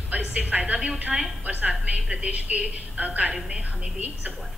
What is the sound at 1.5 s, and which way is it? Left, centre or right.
A woman's voice, right.